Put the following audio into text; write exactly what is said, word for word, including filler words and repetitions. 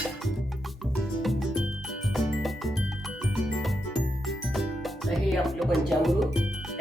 तर हे आपलं पंचामृत.